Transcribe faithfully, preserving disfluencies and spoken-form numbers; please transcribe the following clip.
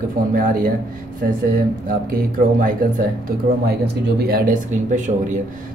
Phone में आ रही है, जैसे आपकी क्रोम आइकन्स है तो क्रोम आइकन्स की जो भी ऐड है स्क्रीन पे शो हो रही है।